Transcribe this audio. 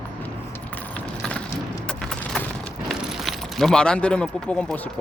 너 말 안 들으면 뽀뽀건 버스.